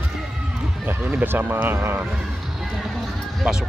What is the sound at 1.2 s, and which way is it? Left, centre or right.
Speech, right.